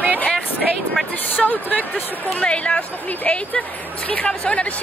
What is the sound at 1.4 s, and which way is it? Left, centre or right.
A woman's voice, left.